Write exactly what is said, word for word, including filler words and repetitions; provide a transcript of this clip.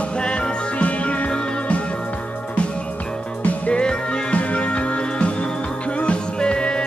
And see you if you could spare.